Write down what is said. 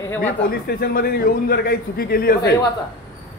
मी police स्टेशनमध्ये येऊन जर काही चुकी केली असेल. वाचा.